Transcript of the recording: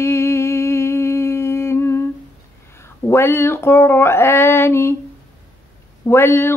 والقرآن.